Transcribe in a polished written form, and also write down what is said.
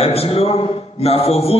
Να φοβούνται.